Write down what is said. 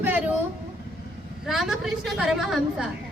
పేరు రామకృష్ణ పరమహంస.